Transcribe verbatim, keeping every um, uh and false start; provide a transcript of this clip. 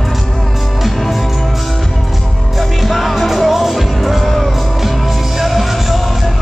Got me back to the Roman crowd. She said, oh, I know that.